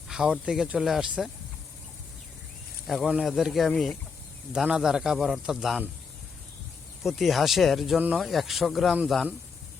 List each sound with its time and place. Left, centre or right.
0.1 s speech: centre
2.8 s speech: centre
4.5 s speech: centre
7.0 s speech: centre
7.9 s speech: centre
8.2 s speech: centre